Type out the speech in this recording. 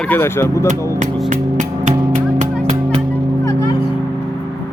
Arkadaşlar, bu da davulumuz. Arkadaşlar, benden bu kadar.